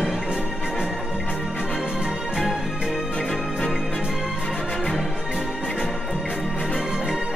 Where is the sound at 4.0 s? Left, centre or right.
Right.